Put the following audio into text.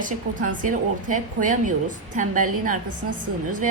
Gerçek potansiyeli ortaya koyamıyoruz. Tembelliğin arkasına sığınıyoruz.